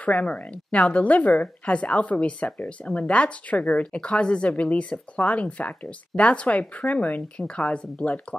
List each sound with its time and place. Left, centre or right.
0.0 s a woman's voice: centre